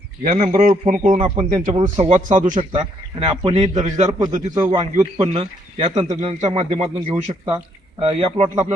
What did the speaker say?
या नंबरवर फोन करून आपण त्यांच्याबरोबर संवाद साधू शकता आणि आपण हे दर्जेदार पद्धतीचं वांगी उत्पन्न या तंत्रज्ञानाच्या माध्यमातून घेऊ शकता. या प्लॉटला आपल्याला.